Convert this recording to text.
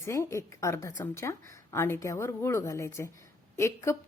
एक अर्धा चमचा आणि त्यावर गूळ घालायचे. 1 कप.